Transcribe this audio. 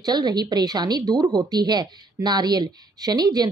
चल रही परेशानी दूर होती है। नारियल। शनि जयंती।